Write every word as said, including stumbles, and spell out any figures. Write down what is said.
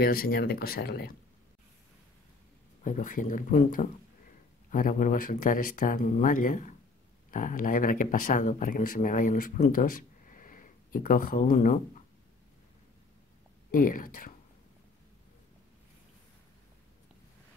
Voy a enseñar de coserle. Voy cogiendo el punto. Ahora vuelvo a soltar esta malla, la, la hebra que he pasado para que no se me vayan los puntos, y cojo uno y el otro.